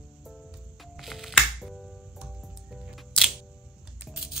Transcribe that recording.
(no speech)